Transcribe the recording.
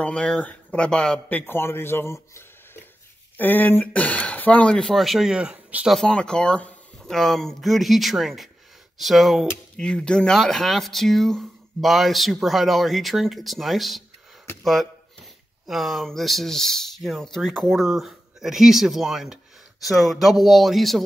On there, but I buy big quantities of them. And finally, before I show you stuff on a car, good heat shrink. So you do not have to buy super high dollar heat shrink. It's nice, but this is, you know, 3/4 adhesive lined. So double wall adhesive.